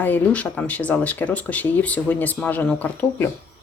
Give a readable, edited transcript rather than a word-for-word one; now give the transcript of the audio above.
А Ілюша там ще залишки розкоші їв сьогодні смажену картоплю.